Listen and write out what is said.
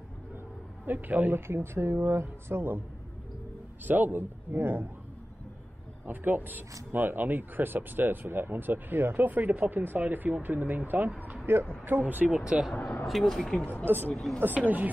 Okay. I'm looking to sell them. Sell them? Yeah. Ooh. I've got... Right, I'll need Chris upstairs for that one, so feel free to pop inside if you want to in the meantime. Yeah, cool. We'll see what we can... As soon as you